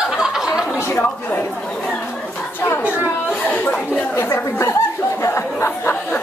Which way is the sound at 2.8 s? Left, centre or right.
Right.